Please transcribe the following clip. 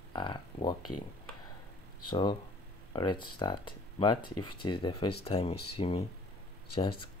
are working. So let's start. But if it is the first time you see me, just